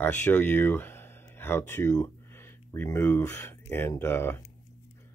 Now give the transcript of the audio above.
I show you how to remove and